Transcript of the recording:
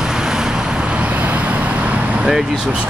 There's you some